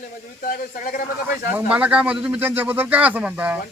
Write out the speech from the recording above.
म्हणजे वित्त आयोग सगळ्या ग्रामाचा पैसा. मग मला काय म्हणतो, तुम्ही त्यांच्याबद्दल काय असं म्हणता?